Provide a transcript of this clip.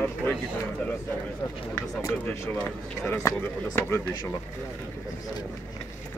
Xwedê sabrê bide înşallah. Sere saxbê, Xwedê sabrê bide înşallah.